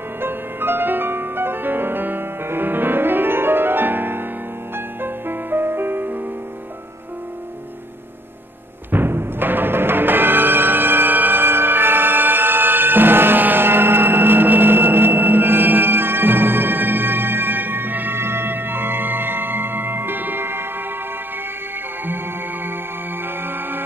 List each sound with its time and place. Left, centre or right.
0.2 s music: right
8.9 s music: right
23.2 s music: right